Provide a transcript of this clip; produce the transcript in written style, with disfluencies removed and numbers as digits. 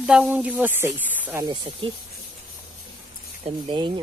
Cada um de vocês. Olha essa aqui. Também.